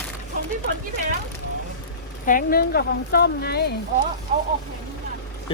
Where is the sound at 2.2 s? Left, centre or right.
Left.